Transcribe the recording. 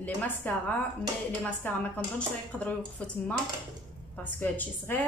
Les mascaras، mais les mascaras ما كنظنش يقدروا يوقفوا تما parce que هادشي صغير.